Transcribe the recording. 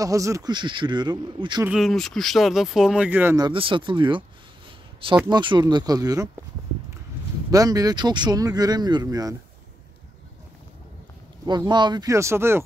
Hazır kuş uçuruyorum. Uçurduğumuz kuşlar da forma girenler de satılıyor. Satmak zorunda kalıyorum. Ben bile çok sonunu göremiyorum yani. Bak mavi piyasada yok.